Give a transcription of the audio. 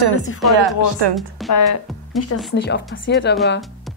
Dann ist die Freude groß. Stimmt. Weil nicht, dass es nicht oft passiert, aber.